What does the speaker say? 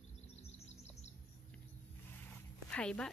ไผ่บะ